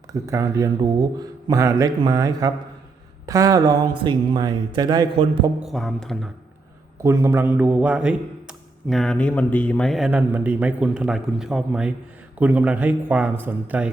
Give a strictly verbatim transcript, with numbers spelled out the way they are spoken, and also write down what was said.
คือการเรียนรู้มหาเล็กไม้ครับ ถ้าลองสิ่งใหม่จะได้ค้นพบความถนัด คุณกำลังดูว่า เอ้ย งานนี้มันดีไหมไอ้นั่นมันดีไหมคุณถนัดคุณชอบไหม คุณกำลังให้ความสนใจ